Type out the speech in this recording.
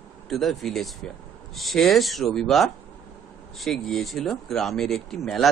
To the village fair. শেষ রবিবার সে গিয়েছিল গ্রামের একটি মেলা।